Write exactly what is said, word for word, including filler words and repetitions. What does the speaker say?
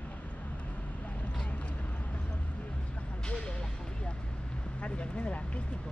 La referencia Estados Unidos, caza al vuelo, la judía. Claro, yo viene del artístico.